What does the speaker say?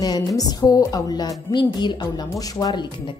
نمسحو اولا بمنديل اولا mouchoir اللي كنا.